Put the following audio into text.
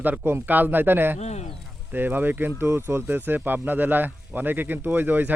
কম কাজ নাই, তাই না? তো এভাবে কিন্তু চলতেছে পাবনা জেলায়। অনেকে কিন্তু ওই যে ওই।